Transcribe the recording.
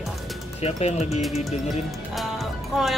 Siapa yang lagi didengerin? Kalau yang